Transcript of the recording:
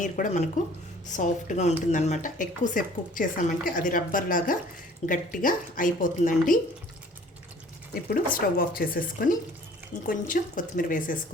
కూడా మనకు సాఫ్ట్గా ఉంటుందన్నమాట. ఎక్కువసేపు కుక్ చేసామంటే అది రబ్బర్ లాగా గట్టిగా అయిపోతుందండి. ఇప్పుడు స్టవ్ ఆఫ్ చేసేసుకొని ఇంకొంచెం కొత్తిమీర వేసేసుకుందాం.